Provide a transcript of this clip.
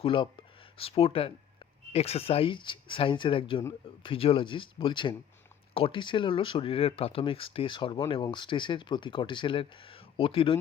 School of Sport and Exercise সায়েন্সের একজন physiologist বলছেন, কর্টিসল হলো শরীরের প্রাথমিক স্ট্রেস হরমোন এবং স্ট্রেসের প্রতি কর্টিসলের অতিরঞ্জিত।